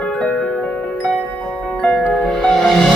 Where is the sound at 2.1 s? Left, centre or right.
Centre.